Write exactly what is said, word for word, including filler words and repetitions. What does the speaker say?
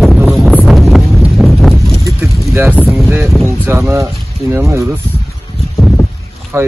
Ortalamasının bir tık ilerisinde olacağına inanıyoruz.